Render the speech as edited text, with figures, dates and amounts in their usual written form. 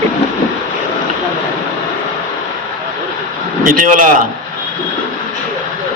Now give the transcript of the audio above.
ఇటీవల.